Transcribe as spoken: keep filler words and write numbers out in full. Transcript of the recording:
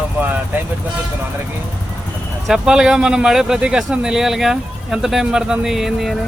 Time పెట్టుకొని చెప్తున్నాం అందరికి. చెప్పాలిగా, మనం పడే ప్రతి కష్టం తెలియాలిగా, ఎంత టైం పడుతుంది ఏంది అని.